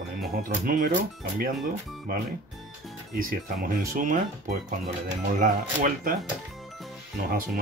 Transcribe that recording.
Ponemos otros números cambiando, ¿vale? Y si estamos en suma, pues cuando le demos la vuelta nos ha sumado.